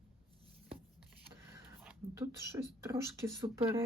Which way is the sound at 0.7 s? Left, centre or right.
Centre.